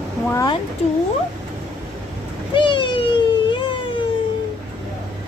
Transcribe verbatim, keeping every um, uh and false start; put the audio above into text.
One, two, three.